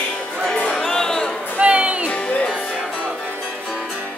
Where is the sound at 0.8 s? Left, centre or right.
Centre.